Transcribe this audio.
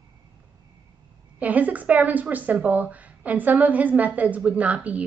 Now, his experiments were simple, and some of his methods would not be